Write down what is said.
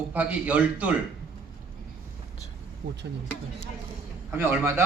곱하기 12 5280 하면 얼마다?